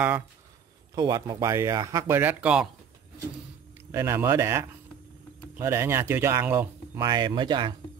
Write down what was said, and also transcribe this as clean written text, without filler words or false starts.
Thu hoạch một bầy HB Red con. Đây là mới đẻ. Mới đẻ nha, chưa cho ăn luôn. Mai mới cho ăn.